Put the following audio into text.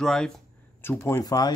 Drive 2.5.